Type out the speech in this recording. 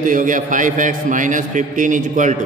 तो ये हो गया 5x minus 15 is equal to।